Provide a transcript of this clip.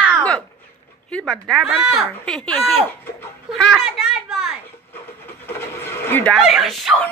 Look, he's about to die by the storm. Oh, who did I die by? You died by.